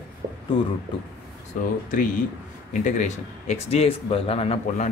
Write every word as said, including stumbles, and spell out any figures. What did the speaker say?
two root two so three integration x டிஎக்ஸ்க்கு பதிலாக நான் என்ன போடலாம்?